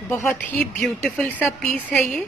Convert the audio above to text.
बहुत ही ब्यूटीफुल सा पीस है ये।